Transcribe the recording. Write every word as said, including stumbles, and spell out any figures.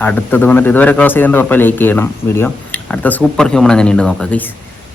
അടുത്തത് വന്നിട്ട് ഇതുവരെ ക്രോസ് ചെയ്തിട്ട് ഉറപ്പായി ലൈക്ക് ചെയ്യണം വീഡിയോ. അടുത്ത സൂപ്പർ ഹ്യൂമൺ എങ്ങനെയുണ്ട് നോക്കാം ഗൈസ്.